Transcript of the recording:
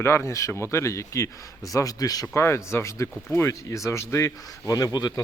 Найпопулярніші моделі, які завжди шукають, завжди купують і завжди вони будуть.